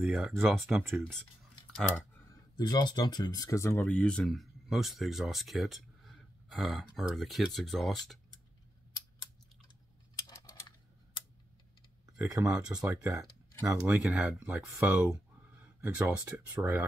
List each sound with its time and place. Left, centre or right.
0.0 s speech: centre
2.5 s speech: centre
8.9 s a sound: centre
12.2 s speech: centre